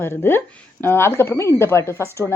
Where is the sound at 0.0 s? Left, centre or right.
Left.